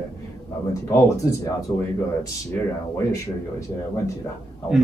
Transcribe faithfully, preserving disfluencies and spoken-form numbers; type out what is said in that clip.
呃问题，包括我自己啊，作为一个企业人，我也是有一些问题的啊。我们。